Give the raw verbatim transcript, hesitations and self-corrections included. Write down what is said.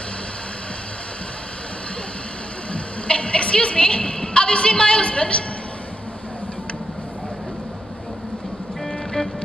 Excuse me, have you seen my husband?